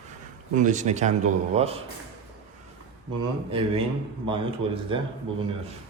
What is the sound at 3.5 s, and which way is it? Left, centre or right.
A man's voice, centre.